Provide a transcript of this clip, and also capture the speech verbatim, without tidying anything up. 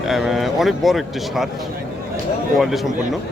আহ, অনেক বড় একটি সার, কোয়ালিটি সম্পন্ন।